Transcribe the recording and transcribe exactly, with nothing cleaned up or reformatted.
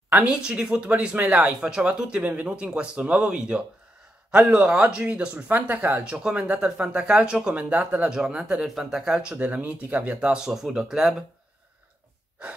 Amici di Football is My Life, ciao a tutti e benvenuti in questo nuovo video. Allora, oggi video sul Fantacalcio, come è andata il Fantacalcio, come è andata la giornata del Fantacalcio della mitica Via Tasso Football Club.